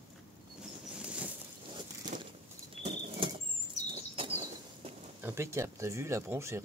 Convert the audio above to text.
Impeccable, t'as vu, la branche est